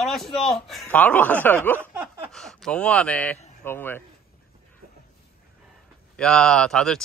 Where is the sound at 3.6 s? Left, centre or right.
Centre.